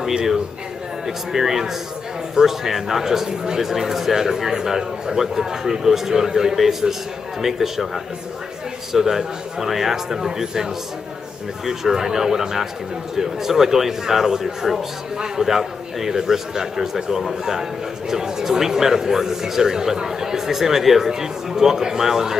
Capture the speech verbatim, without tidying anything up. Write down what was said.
Me to experience firsthand, not just visiting the set or hearing about it, what the crew goes through on a daily basis to make this show happen, so that when I ask them to do things in the future, I know what I'm asking them to do. It's sort of like going into battle with your troops without any of the risk factors that go along with that. It's a, it's a weak metaphor considering, but it's the same idea of if you walk a mile in their